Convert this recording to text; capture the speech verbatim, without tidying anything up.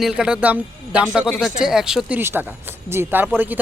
Nail কাটার দাম দামটা কত থাকছে? একশো তিরিশ টাকা। জি, তারপরে কি?